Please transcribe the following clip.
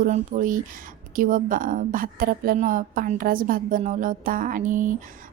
पुरणपोळी किंवा भात तर आपला पांढराच भात बनवला होता आणि.